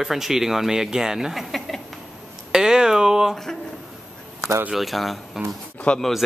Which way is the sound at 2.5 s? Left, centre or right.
Centre.